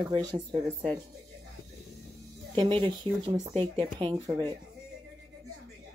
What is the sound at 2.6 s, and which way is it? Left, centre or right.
Speech, centre.